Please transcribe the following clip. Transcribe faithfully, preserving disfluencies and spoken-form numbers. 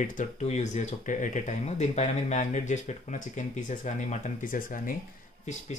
వీటితో two use చేయొచ్చు ఒకటే at a time. దీనిపైన మీరు మ్యారినేట్ చేసి పెట్టుకున్న చికెన్ పీసెస్ కానీ, మటన్ పీసెస్ కానీ, ఫిష్ పీసెస్.